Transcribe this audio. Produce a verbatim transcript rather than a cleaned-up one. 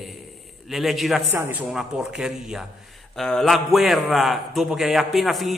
Le leggi razziali sono una porcheria. Uh, la guerra, dopo che hai appena finito